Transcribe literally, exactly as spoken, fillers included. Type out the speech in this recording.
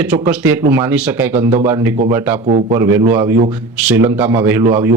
ચોક્કસથી એટલું માની શકાય કે અંદમાન નિકોબાર ટાપુ ઉપર વહેલું આવ્યું, શ્રીલંકામાં વહેલું આવ્યું.